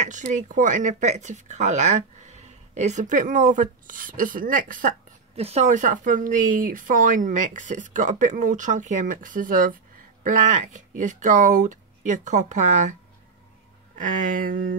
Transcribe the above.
Actually quite an effective colour. It's a bit more of a, it's next up, the size up from the fine mix. It's got a bit more chunkier mixes of black, your gold, your copper, and